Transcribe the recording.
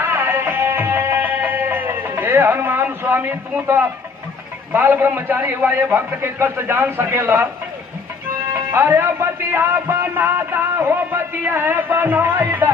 हे हनुमान स्वामी, तू तो बाल ब्रह्मचारी हुआ, ये भक्त के कष्ट जान सकेला। अरे बतिया बनाता हो, बतिया बनाई।